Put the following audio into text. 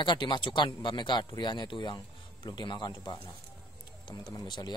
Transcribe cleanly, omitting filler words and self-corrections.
Mega dimajukan Mbak Mega duriannya itu yang belum dimakan coba. Nah, teman-teman bisa lihat.